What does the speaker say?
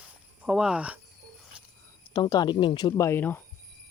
เพราะว่า ต้องการอีกหนึ่งชุดใบเนาะ